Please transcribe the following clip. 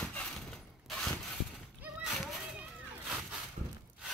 It went way down.